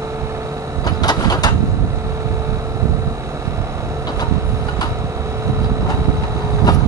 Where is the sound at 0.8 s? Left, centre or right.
Left.